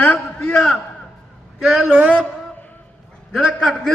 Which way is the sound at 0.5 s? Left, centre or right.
Centre.